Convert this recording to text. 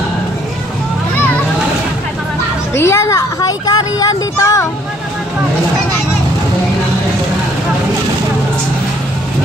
Rian, hi ka Rian dito.